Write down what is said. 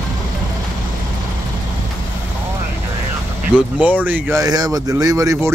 Good morning, I have a delivery for